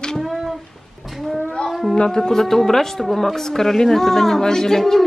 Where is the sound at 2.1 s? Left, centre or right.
Centre.